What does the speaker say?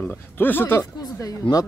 То есть это вкус дает.